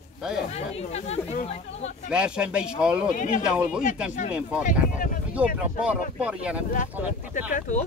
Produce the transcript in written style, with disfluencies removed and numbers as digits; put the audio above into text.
Teljesen. Versenybe is hallod? Mindenhol ütem fülén farkába. Jobbra, balra, barrierem. Látlak titeket ott.